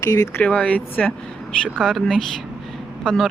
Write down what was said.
Який відкривається шикарний панорамний.